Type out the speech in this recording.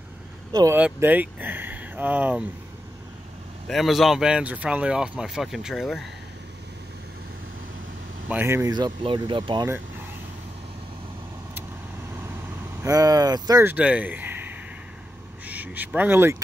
Little update. The Amazon vans are finally off my fucking trailer. My Hemi's uploaded up on it. Thursday, she sprung a leak.